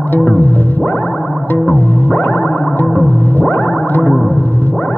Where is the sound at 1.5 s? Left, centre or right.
Left.